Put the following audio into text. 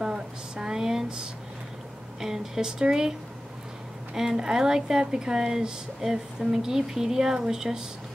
About science and history, and I like that because if the McGeepedia was just